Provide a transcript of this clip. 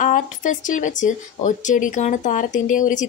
art ഫെസ്റ്റിൽ വെച്ച് ഒറ്റയടിക്കാണ് താരത്തിന്റെ ഒരു